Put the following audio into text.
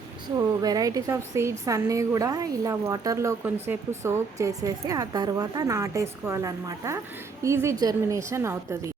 So varieties of seeds అన్నీ కూడా ఇలా వాటర్లో కొంతసేపు సోక్ చేసేసి ఆ తర్వాత నాటేసుకోవాలన్నమాట. ఈజీ జర్మినేషన్ అవుతుంది.